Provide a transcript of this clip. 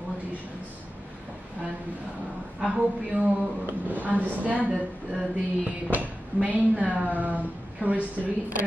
Politicians. And I hope you understand that the main characteristic.